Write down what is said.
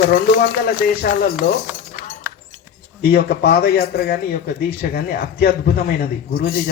200 దేశాలలో ఈ యొక్క పాదయాత్ర కానీ ఈ యొక్క దీక్ష కానీ అత్యద్భుతమైనది. గురూజీ.